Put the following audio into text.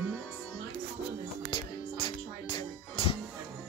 My problem is my legs. I've tried every cream, every